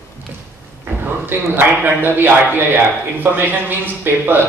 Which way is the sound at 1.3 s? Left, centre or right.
Right.